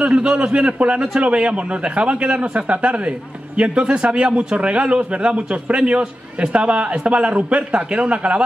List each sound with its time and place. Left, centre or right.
0.0 s a man's voice: right